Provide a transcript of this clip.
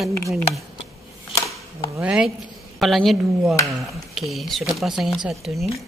Begini. Alright. Kepalanya dua. Okey, sudah pasang yang satu ni.